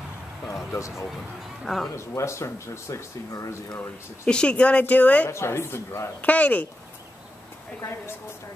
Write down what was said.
Doesn't open. Oh. When is Western to 16 or is he already 16? Is she going to do it? That's right, he's been driving. Katie.